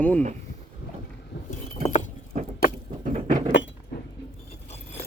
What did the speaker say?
Mun.